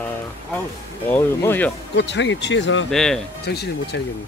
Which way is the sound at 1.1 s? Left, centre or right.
Centre.